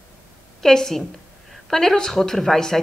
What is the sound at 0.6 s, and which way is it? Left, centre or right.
A woman's voice, centre.